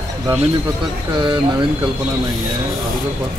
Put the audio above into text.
दामिनी पथक नवीन कल्पना नाही आहे. अगोदरपासून.